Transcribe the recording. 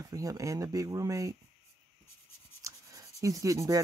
For him and the big roommate. He's getting better.